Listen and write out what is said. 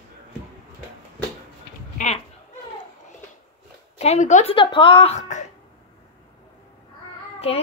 Can we go to the park? Can we